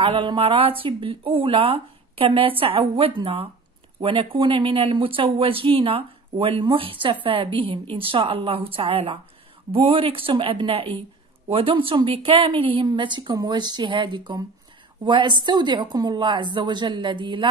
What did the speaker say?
على المراتب الأولى كما تعودنا، ونكون من المتوجين والمحتفى بهم إن شاء الله تعالى. بوركتم أبنائي، ودمتم بكامل همتكم واجتهادكم، وأستودعكم الله عز وجل الذي لا.